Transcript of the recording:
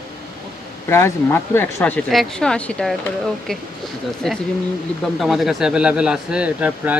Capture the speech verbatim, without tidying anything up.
Price মাত্র একশো আশি টাকা। একশো আশি টাকা করে, ওকে। আচ্ছা, সেক্সি লিপ বামটা আমাদের কাছে অ্যাভেলেবেল আছে, এটার প্রাইস।